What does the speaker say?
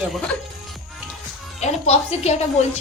এখানে পপসি কি একটা বলছে।